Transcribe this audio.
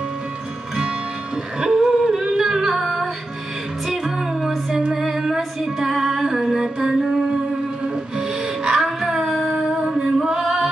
何度も自分を責めました。あなたのあの目を。